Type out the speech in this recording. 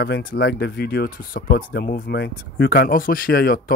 Haven't liked the video to support the movement. You can also share your thoughts.